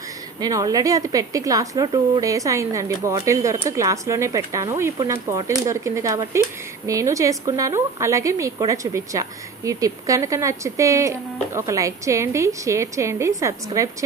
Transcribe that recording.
నేను ఆల్రెడీ అది పెట్టి గ్లాస్లో 2 డేస్ అయిందండి. బాటిల్ దొరక గ్లాస్లోనే పెట్టాను. ఇప్పుడు నాకు బాటిల్ దొరికింది కాబట్టి నేను చేసుకున్నాను, అలాగే మీకు కూడా చూపించా. ఈ టిప్ కనుక నచ్చితే ఒక లైక్ చేయండి, షేర్ చేయండి, సబ్స్క్రైబ్ చేయండి.